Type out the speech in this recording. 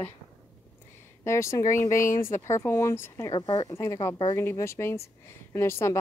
There's some green beans, the purple ones. I think they're called burgundy bush beans. And there's some